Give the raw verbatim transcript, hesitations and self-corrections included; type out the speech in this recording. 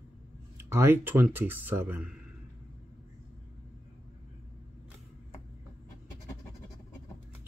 I twenty-seven.